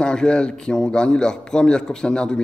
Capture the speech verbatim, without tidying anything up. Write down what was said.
Angèle qui ont gagné leur première Coupe Stanley en deux mille.